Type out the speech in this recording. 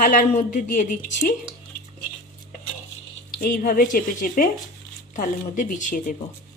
থালার মধ্যে দিয়ে দিচ্ছি। এইভাবে চেপে চেপে থালার মধ্যে বিছিয়ে দেব।